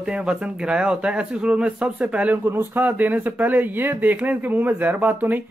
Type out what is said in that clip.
हैं, वजन गिराया होता है। ऐसी सूरत में सबसे पहले उनको नुस्खा देने से पहले ये देख लें इनके मुंह में जहर बात तो नहीं।